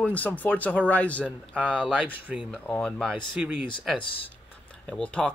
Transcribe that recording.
Doing some Forza Horizon live stream on my Series S, and we'll talk.